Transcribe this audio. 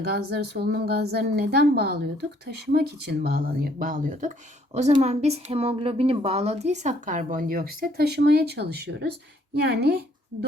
Gazları, solunum gazlarını neden bağlıyorduk? Taşımak için bağlıyorduk. O zaman biz hemoglobini bağladıysak karbondioksite taşımaya çalışıyoruz. Yani